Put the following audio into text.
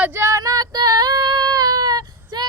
জানাতে।